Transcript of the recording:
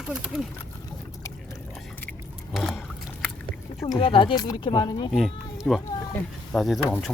쭈꾸미가 낮에도 이렇게 많으니? 예, 이거 봐. 낮에도 엄청.